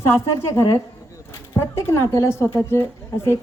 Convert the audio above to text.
सासरच्या घरात प्रत्येक नात्याला स्वतःचे असे एक.